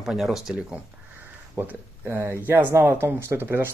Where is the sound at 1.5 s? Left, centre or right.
Right.